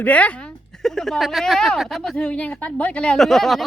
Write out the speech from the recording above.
เด้ ฮะมันก็บอกแล้วถ้าบ่ถือยังก็ตัดเบิดกันแล้วเรื่อง